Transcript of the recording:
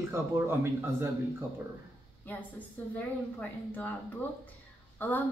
Qabr wa min azabil qabr. Yes, this is a very important dua, Abu.